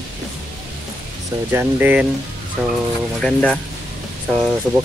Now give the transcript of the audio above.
So dyan din. So maganda. So subukan.